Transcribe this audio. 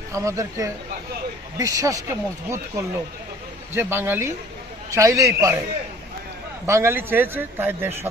আমাদেরকে বিশ্বাসকে মজবুত করলো যে বাঙালি চাইলেই পারে, বাঙালি চেয়েছে তাই দেশ।